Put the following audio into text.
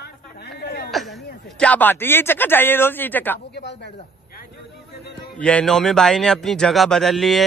क्या बात है, ये चक्का चाहिए दोस्त, ये चक्का। ये नोमी भाई ने अपनी जगह बदल ली है।